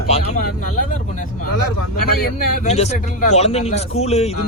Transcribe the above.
ஆமா, நல்லா தான் இருக்கும் நெசமா. நல்லா இருக்கும் அந்த மாதிரி. ஆனா என்ன வெல் செட்டில்டா. குழந்தைங்களுக்கு ஸ்கூலு இது.